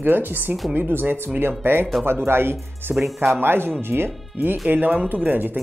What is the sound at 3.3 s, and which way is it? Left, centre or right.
Speech, right.